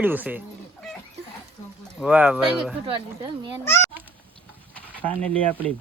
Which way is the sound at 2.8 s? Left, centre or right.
Right.